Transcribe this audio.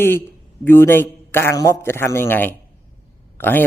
อยู่ในกลางม็อบจะทำยังไง ก็ให้